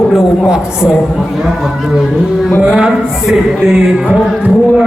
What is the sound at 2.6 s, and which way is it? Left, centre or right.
Speech, centre.